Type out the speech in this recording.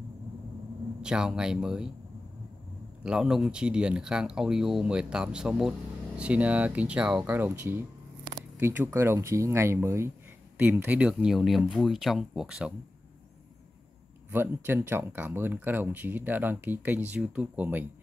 Chào ngày mới. Lão nông Chi Điền Khang Audio 1861 xin kính chào các đồng chí. Kính chúc các đồng chí ngày mới tìm thấy được nhiều niềm vui trong cuộc sống. Vẫn trân trọng cảm ơn các đồng chí đã đăng ký kênh YouTube của mình.